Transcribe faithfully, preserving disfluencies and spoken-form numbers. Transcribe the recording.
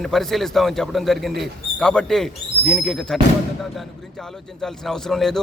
పరిశీలిస్తామని చెప్పడం జరిగింది. కాబట్టి దీనికి ఇక చట్టబద్ధత దాని గురించి ఆలోచించాల్సిన అవసరం లేదు.